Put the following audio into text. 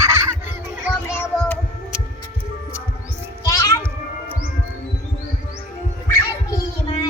กลมเอว แกง เล่นผีไหม